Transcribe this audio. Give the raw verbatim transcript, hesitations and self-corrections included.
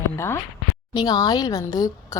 வேண்டாம். நீங்கள் ஆயில் வந்து க.